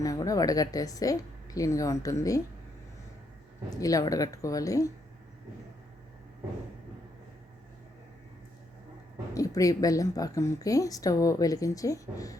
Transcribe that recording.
కూడా వడగట్టేస్తే క్లీన్గా ఉంటుంది. ఇలా వడగట్టుకోవాలి. ఇప్పుడు ఈ బెల్లం పాకంకి స్టవ్ వెలిగించి.